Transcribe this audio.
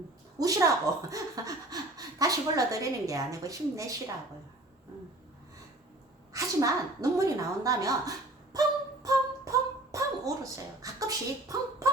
우시라고. 다시 불러드리는 게 아니고 힘내시라고요. 하지만 눈물이 나온다면 펑펑펑펑 울으세요. 가끔씩 펑펑.